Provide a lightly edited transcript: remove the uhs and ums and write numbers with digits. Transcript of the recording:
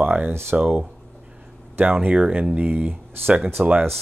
And so down here in the second to last